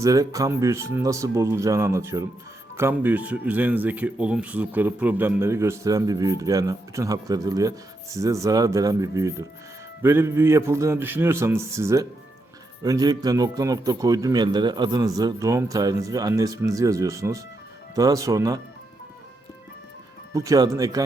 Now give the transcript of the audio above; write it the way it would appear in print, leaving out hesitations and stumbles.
Sizlere kan büyüsünün nasıl bozulacağını anlatıyorum. Kan büyüsü üzerinizdeki olumsuzlukları, problemleri gösteren bir büyüdür. Yani bütün haklarıyla size zarar veren bir büyüdür. Böyle bir büyü yapıldığını düşünüyorsanız size öncelikle nokta nokta koyduğum yerlere adınızı, doğum tarihinizi ve anne isminizi yazıyorsunuz. Daha sonra bu kağıdın ekran